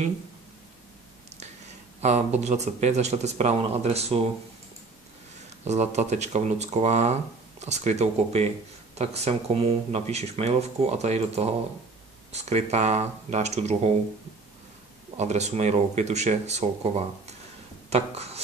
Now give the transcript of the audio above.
A bod 25, zašlete zprávu na adresu zlata.vnuckova a skrytou kopii. Tak sem komu napíšeš mailovku a tady do toho skrytá dáš tu druhou adresu mailovou, Květuše Solková. Tak.